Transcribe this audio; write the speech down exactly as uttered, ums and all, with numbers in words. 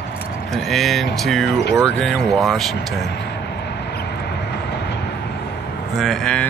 And into Oregon and Washington. And then it ends.